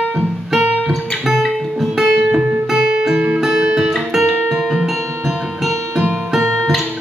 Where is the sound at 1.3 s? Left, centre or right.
Centre.